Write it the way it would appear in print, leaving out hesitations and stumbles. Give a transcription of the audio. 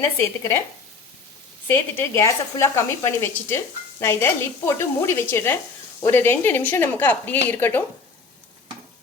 சேர்த்துக்கிறேன். சேர்த்துட்டு கேஸை ஃபுல்லாக கம்மி பண்ணி வச்சுட்டு நான் இதை லிட் போட்டு மூடி வச்சிடுறேன். ஒரு 2 நிமிஷம் நமக்கு அப்படியே இருக்கட்டும்.